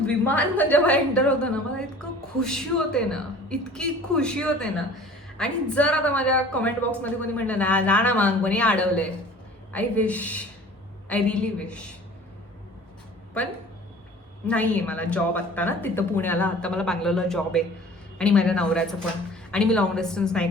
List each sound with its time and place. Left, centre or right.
0.0 s a woman's voice: centre
14.4 s a woman's voice: centre